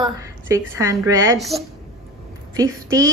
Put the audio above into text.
650.